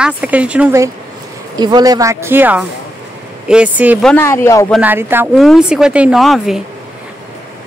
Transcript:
Que a gente não vê. E vou levar aqui, ó, esse Bonari, ó. O Bonari tá R$ 1,59.